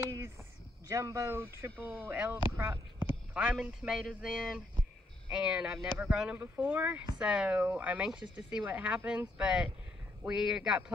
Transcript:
These jumbo triple L crop climbing tomatoes in, and I've never grown them before, so I'm anxious to see what happens. But we got